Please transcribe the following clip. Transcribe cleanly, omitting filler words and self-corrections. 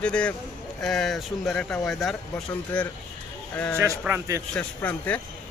যদি সুন্দর একটা ওয়েদার, বসন্তের শেষ প্রান্তে। শেষ প্রান্তে।